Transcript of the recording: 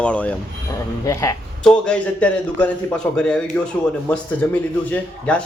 વાળો એમ. તો ગાઈઝ, અત્યારે દુકાનેથી પાછો ઘરે આવી ગયો છું અને મસ્ત જમી લીધું છે.